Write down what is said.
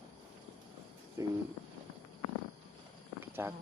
ซึ่ง จาก